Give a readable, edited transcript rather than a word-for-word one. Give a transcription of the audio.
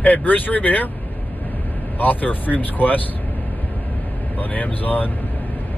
Hey, Bruce Reba here, author of Freedom's Quest on Amazon.